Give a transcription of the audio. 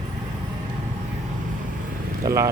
ตลาด